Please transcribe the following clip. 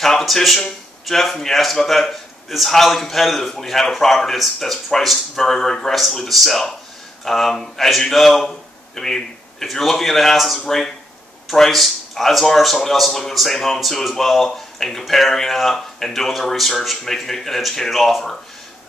Competition, Jeff, when you asked about that, it's highly competitive when you have a property that's priced very, very aggressively to sell. As you know, I mean, if you're looking at a house that's a great price, odds are somebody else is looking at the same home too as well and comparing it out and doing their research and making an educated offer.